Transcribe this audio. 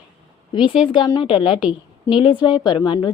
વિશેષ ગામના તલાટી નિલેશભાઈ પરમારનું.